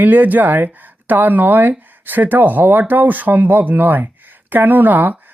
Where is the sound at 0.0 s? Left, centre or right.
Right.